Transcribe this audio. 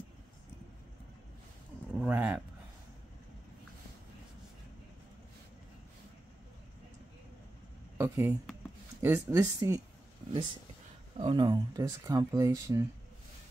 Rap. Okay. Let's see. This. Oh no, there's a compilation.